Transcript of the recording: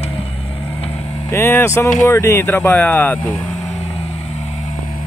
Pensa num gordinho trabalhado.